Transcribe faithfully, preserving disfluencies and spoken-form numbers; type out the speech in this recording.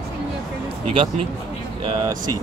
You got me? Uh, C.